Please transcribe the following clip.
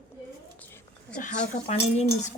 হালকা পানি নিয়ে মিক্স।